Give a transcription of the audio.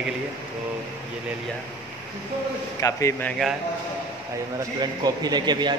के लिए, तो ये ले लिया है, काफ़ी महंगा है। और ये मेरा स्टूडेंट कॉफ़ी लेके भी आ।